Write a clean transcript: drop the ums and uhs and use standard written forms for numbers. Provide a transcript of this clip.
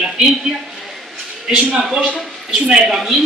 La ciencia es una cosa, es una herramienta.